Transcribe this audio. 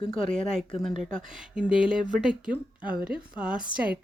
Courier അയക്കുന്നുണ്ട് കേട്ടോ. ഇന്ത്യയിലെവിടേക്കും അവർ ഫാസ്റ്റായിട്ട്.